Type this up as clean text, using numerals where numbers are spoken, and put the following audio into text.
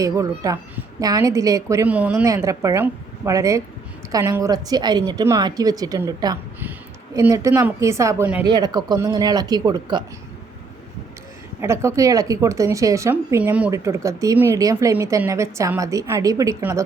വേവുള്ളൂ കേട്ടോ. ഞാനിതിലേക്കൊരു 3 നേന്ത്രപ്പഴം വളരെ കനം കുറച്ച് അരിഞ്ഞിട്ട് മാറ്റി വെച്ചിട്ടുണ്ട് കേട്ടോ. എന്നിട്ട് നമുക്ക് ഈ സാബൂനരി ഇടയ്ക്കൊക്കെ ഒന്ന് ഇങ്ങനെ ഇളക്കി കൊടുക്കുക. ഇടയ്ക്കൊക്കെ ഇളക്കി കൊടുത്തതിന് ശേഷം പിന്നെ മൂടിയിട്ട് കൊടുക്കുക. തീ മീഡിയം ഫ്ലെയിമിൽ തന്നെ വെച്ചാൽ മതി. അടി പിടിക്കണതൊക്കെ.